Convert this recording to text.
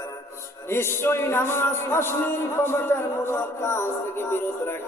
নিশ্চয়ই নামাজ অশ্লীল পাপাচারমূলক কাজ থেকে বিরত রাখে।